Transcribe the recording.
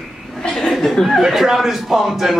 The crowd is pumped and